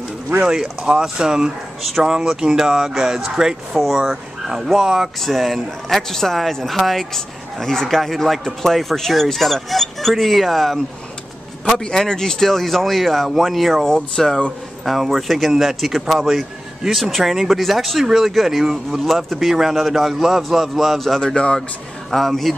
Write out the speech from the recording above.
Really awesome, strong looking dog. It's great for walks and exercise and hikes. He's a guy who'd like to play for sure. He's got a pretty puppy energy still. He's only 1 year old, so we're thinking that he could probably use some training, but he's actually really good. He would love to be around other dogs, loves, loves, loves other dogs. He